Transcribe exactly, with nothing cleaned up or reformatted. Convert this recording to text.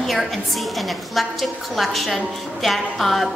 Here and see an eclectic collection that uh,